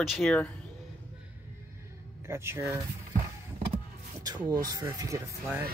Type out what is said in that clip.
Here, got your tools for if you get a flat.